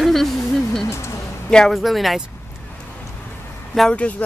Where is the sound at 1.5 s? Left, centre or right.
Centre.